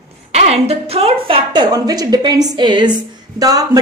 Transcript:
And the third factor on which it depends is the